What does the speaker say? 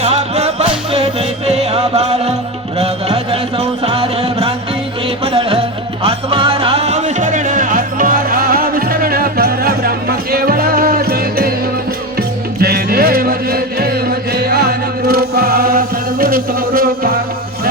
प्रपंच जैसे आभाळ, मृगजळ संसार भ्रांतीचे पडळ. आत्मा राम शरण, आत्मा राम शरण, परब्रह्म केवळ. जय देव जय देव जय देव जय आनंद रूपा, सद्गुरु स्वरूपा.